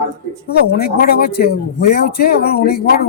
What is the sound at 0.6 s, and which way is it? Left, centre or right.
Speech, left.